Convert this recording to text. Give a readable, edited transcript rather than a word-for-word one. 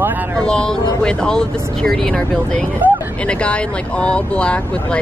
Along with all of the security in our building and a guy in all black with